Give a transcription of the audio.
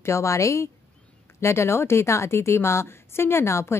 ပြောပါတယ်။ လက်တလောဒေသအသီးသီးမှာ စစ်မျက်နှာဖွင့်